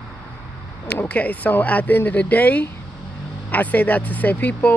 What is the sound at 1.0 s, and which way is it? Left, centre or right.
Speech, centre.